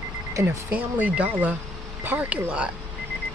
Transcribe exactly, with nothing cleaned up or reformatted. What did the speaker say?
In a Family Dollar parking lot.